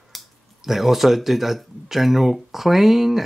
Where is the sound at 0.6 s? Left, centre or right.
Centre.